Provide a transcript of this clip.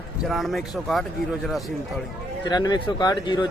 94161 08439। 94161 0।